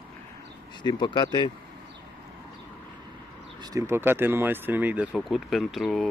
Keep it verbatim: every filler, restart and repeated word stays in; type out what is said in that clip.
Și din păcate, și din păcate nu mai este nimic de făcut pentru.